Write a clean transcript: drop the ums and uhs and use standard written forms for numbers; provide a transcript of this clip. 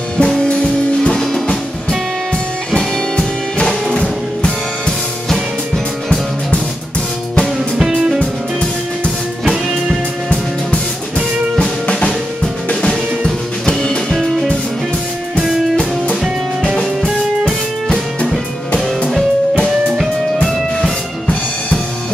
(no speech)